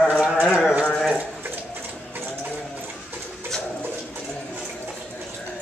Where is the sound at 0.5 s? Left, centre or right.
Centre.